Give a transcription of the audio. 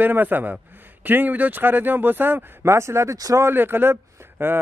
Bermasam ham. Keyingi video chiqaradigan bo'lsam, mana shularni chiroyli qilib.